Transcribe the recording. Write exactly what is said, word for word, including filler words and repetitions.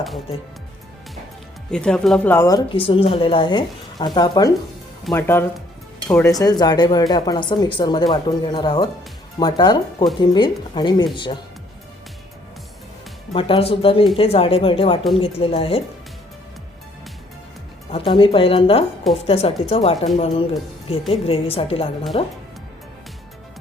दाखवते. इथे आपला फ्लावर किसून झालेला आहे. आता आपण मटार थोडेसे जाडे भरडे आपण असं मिक्सरमध्ये वाटून घेणार आहोत. मटार, कोथिंबीर आणि मिरच्या. मटारसुद्धा मी इथे जाडे भरडे वाटून घेतलेले आहेत. आता मी पहिल्यांदा कोफ्त्यासाठीचं वाटण बनवून घेते, ग्रेव्हीसाठी लागणारं.